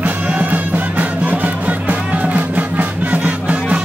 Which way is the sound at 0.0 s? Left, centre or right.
Right.